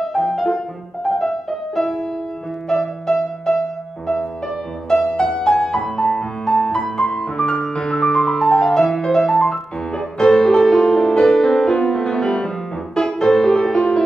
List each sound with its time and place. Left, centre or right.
0.0 s music: centre
2.7 s music: centre
4.9 s music: left